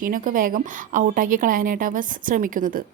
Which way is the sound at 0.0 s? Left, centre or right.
Right.